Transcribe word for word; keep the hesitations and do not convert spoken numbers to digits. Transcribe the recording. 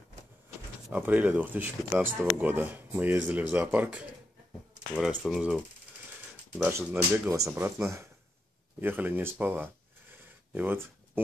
Апреля две тысячи пятнадцатого года. Мы ездили в зоопарк в Рестон Зу. Даша набегалась обратно. Ехали, не спала. И вот.